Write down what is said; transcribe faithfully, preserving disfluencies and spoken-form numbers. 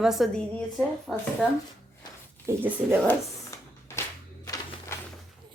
সিলেবাসও দিয়ে দিয়েছে first term, এই যে সিলেবাস।